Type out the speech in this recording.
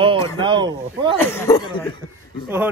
No.